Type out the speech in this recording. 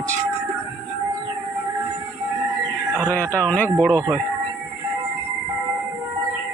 আর এটা অনেক বড় হয়।